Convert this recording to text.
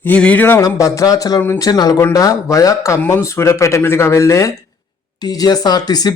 ఈ వీడియోలో మనం భద్రాచలం నుంచి నల్గొండ వయా ఖమ్మం సూర్యాపేట మీదుగా వెళ్ళే టీజీఎస్ఆర్టీసీ